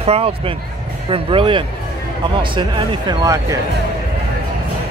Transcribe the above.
Crowd's been brilliant. I've not seen anything like it.